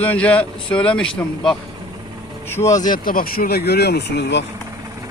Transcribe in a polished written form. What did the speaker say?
Önce söylemiştim bak. Şu vaziyette bak şurada görüyor musunuz bak.